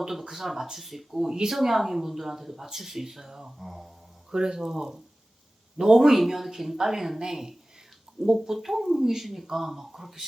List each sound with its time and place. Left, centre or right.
0.0 s speech: centre
4.3 s speech: centre
8.5 s speech: centre